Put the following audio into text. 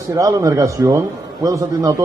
Σειρά άλλων εργασιών που έδωσαν τη δυνατότητα.